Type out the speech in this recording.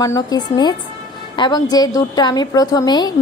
সামান্য কিশমিশ এবং যে দুধটা আমি প্রথমেই